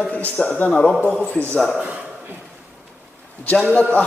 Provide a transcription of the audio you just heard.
Ista'zana robbahu fi zar'. Jannat.